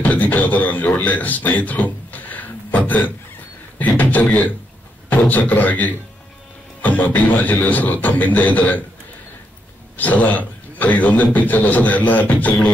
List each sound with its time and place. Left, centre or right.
0.0 s a man's voice: left
9.9 s a man's voice: left